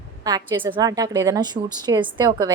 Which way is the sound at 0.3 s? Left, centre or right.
Centre.